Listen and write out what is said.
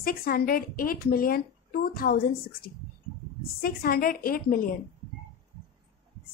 608 million 2060, 608 million.